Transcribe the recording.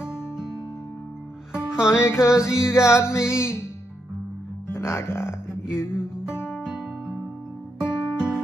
Honey, 'cause you got me and I got you.